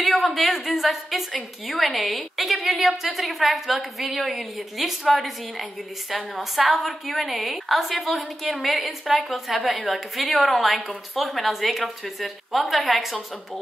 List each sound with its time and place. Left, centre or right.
0.0 s a woman's voice: centre